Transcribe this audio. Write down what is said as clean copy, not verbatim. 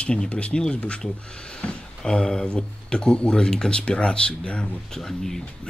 Не приснилось бы, что вот такой уровень конспирации, да, вот они.